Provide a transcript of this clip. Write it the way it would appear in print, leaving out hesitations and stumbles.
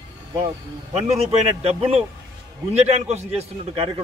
పన్ను రూపైన డబ్బును గుంజటానికి కోసం చేస్తున్న కార్యక్రమం.